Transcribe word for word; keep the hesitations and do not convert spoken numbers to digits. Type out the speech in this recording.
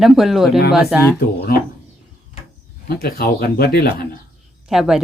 นำเพิ่นโลดแม่นบ่จ้า สี่ตัวเนาะมันก็เข้ากันเบิดได้ล่ะหั่นน่ะ แคปไว้